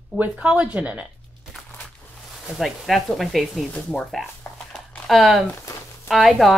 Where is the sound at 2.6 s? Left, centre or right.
Centre.